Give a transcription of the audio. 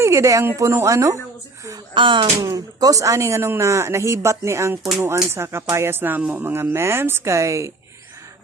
Gid ang punuan, no? Ang cause ani nganong nahibat ni ang punuan sa kapayas namo, mga mems, kay.